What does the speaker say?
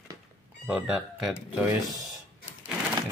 Produk Cat Choice.